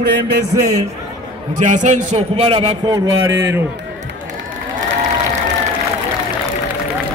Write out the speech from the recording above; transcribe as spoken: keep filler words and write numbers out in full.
Abakulembeze nti asanyuse okubalabako olwaleero.